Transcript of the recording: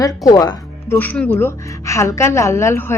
কোয়া। রসুনগুলো হালকা লাল লাল হয়ে।